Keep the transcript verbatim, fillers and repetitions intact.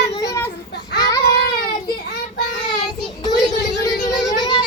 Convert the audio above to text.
Apaan sih? Apaan sih? Guli guli guli guli.